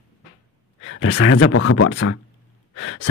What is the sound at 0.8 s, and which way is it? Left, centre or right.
Speech, left.